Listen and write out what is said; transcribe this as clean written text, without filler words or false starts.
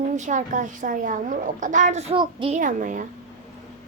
İnmiş arkadaşlar yağmur. O kadar da soğuk değil ama ya.